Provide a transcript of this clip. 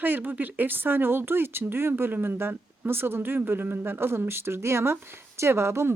Hayır, bu bir efsane olduğu için düğün bölümünden, masalın düğün bölümünden alınmıştır diyemem. Cevabım